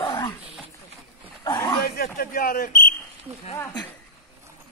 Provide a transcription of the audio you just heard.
Lezzette diyarık.